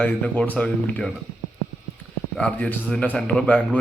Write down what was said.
ഇതിന്റെ course availability ആണ്. RGHSന്റെ centre Bangalore.